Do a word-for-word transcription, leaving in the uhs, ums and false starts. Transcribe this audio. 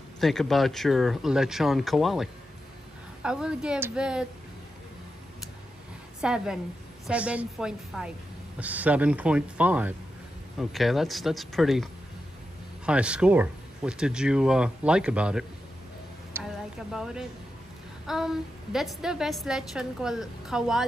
Think about your lechon kawali. I will give it seven, seven point five. A seven point five. Okay, that's that's pretty high score. What did you uh, like about it? I like about it. Um, that's the best lechon kawali.